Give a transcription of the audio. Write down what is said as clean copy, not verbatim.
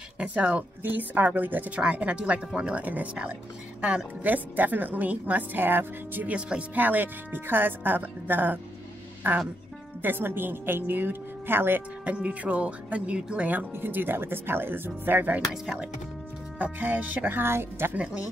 And so these are really good to try, and I do like the formula in this palette. This definitely must have Juvia's Place palette because of the this one being a nude palette, a neutral, a nude glam. You can do that with this palette. It is a very, very nice palette. Okay, Sugar High, definitely.